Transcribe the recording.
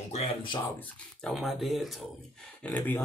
Grab them shawties. That what my dad told me. And to be